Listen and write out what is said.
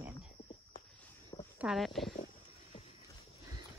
Got it.